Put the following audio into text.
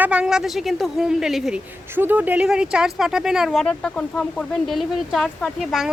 বাংলাদেশে কিন্তু home delivery, শুধু ডেলিভারি চার্জ পাঠাবেন আর অর্ডারটা কনফার্ম করবেন। ডেলিভারি চার্জ পাঠিয়ে।